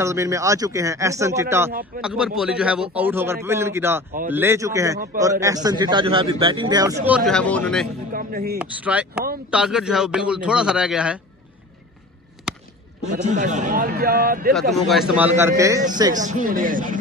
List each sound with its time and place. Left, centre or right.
0.0 s a man's voice: centre
8.1 s a man's voice: right
8.5 s a man's voice: centre
12.5 s a sound: centre
13.1 s a man's voice: right
14.5 s a man's voice: centre
16.2 s a man's voice: right